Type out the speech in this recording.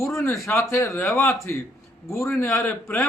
ગુરુની સાથે રહેવાથી, ગુરુની હારે પ્રેમ.